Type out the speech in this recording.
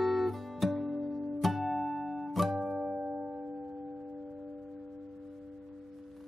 (no speech)